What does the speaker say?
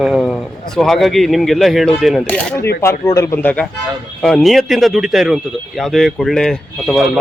So ಹಾಗಾಗಿ ನಿಮಗೆಲ್ಲ ಹೇಳೋದೇನೆಂದ್ರೆ, ಯಾರಾದ್ರೂ ಈ ಪಾರ್ಕ್ ರೋಡಲ್ಲಿ ಬಂದಾಗ ನಿಯತ್ತಿಂದ ದುಡಿತಾ ಇರುವಂಥದ್ದು, ಯಾವುದೇ ಕೊಳ್ಳೆ ಅಥವಾ.